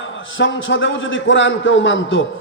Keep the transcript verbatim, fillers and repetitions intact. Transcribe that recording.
সংসদেও যদি কোরআন কেউ মানতো।